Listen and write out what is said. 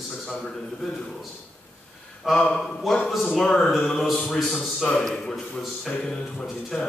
600 individuals. What was learned in the most recent study, which was taken in 2010?